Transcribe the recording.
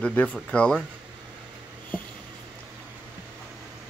A different color.